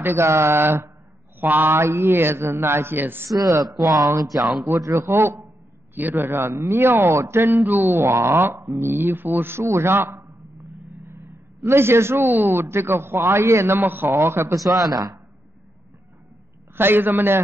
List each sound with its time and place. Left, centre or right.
0.0 s a man's voice: right
3.3 s speech: right
3.8 s speech: right
4.6 s a man's voice: right
13.7 s a man's voice: right
14.8 s speech: right
16.7 s a man's voice: right